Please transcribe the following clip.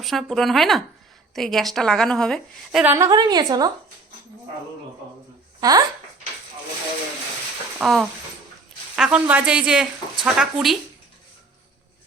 সবসময় পূরণ হয় না, তো এই গ্যাসটা লাগানো হবে। এই রান্নাঘরে নিয়ে চলো। হ্যাঁ, ও এখন বাজে এই যে 6:20।